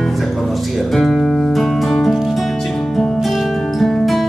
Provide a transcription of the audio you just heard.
Se conocieron.